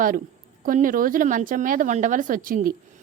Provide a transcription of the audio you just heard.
కొన్ని రోజులు మంచం మీద ఉండవలసి వచ్చింది.